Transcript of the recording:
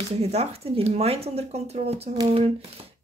Gedachten, die mind onder controle te houden.